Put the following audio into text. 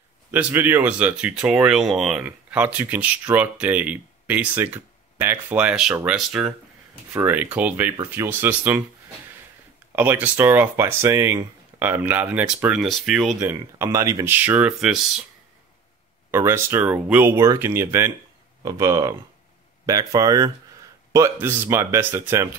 This video is a tutorial on how to construct a basic backflash arrester for a cold vapor fuel system. I'd like to start off by saying I'm not an expert in this field, and I'm not even sure if this arrestor will work in the event of a backfire, but this is my best attempt.